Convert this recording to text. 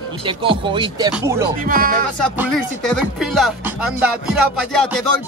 Y te cojo y te pulo. Que me vas a pulir si te doy pila. Anda, tira para allá, te doy.